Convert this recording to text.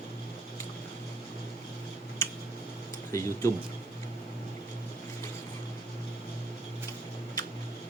Sa YouTube.